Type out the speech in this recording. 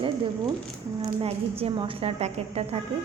দেবো ম্যাগির যে মশলার প্যাকেটটা থাকে।